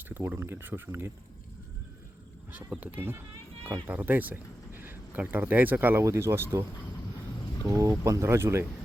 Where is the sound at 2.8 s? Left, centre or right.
Right.